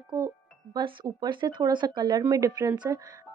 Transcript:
को बस ऊपर से थोड़ा सा कलर में डिफरेंस है।